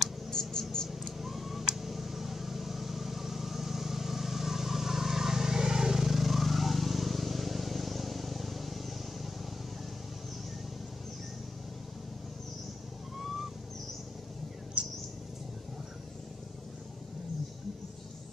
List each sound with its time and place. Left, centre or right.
0.3 s mouse: centre
0.8 s a sound: centre
1.8 s vehicle: centre
14.8 s bird: right